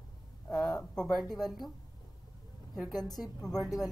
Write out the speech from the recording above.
Probability value. Here you can see probability value.